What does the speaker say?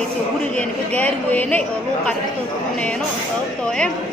Gurigeena ka gaari weynay oo luuqaan cuntada ku cuneyno, sababtoo ah.